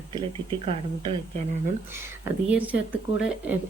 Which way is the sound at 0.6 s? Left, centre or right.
Right.